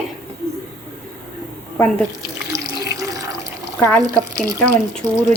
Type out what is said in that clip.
ಒಂದು ಕಾಲು ಕಪ್ಗಿಂತ ಒಂಚೂರು.